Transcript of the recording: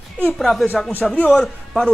E para fechar com chave de ouro, para o